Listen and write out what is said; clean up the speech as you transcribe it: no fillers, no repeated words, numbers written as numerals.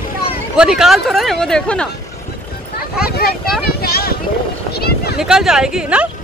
वो निकाल तो रहे हैं, वो देखो ना, निकल जाएगी ना।